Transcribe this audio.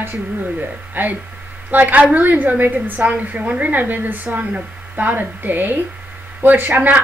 Actually really good. I really enjoy making the song. If you're wondering, I made this song in about a day, which I'm not.